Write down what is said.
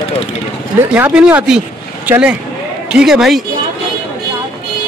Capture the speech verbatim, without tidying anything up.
यहाँ पे नहीं आती। चलें ठीक है भाई।